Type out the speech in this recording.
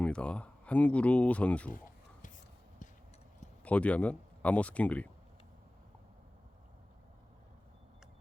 입니다. 한구루 선수 버디하면 아모스 킹 그린.